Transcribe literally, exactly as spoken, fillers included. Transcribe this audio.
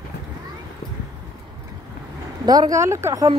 ዳርጋ ልክዕ ከም።